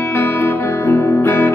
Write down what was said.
(no speech)